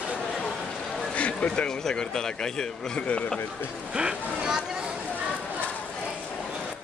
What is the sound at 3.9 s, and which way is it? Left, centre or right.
Speech, centre.